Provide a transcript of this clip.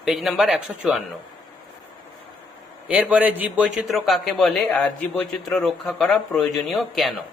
Page number 154। এরপরে জীববৈচিত্র্য কাকে বলে আর জীববৈচিত্র্য রক্ষা করা প্রয়োজনীয় কেন?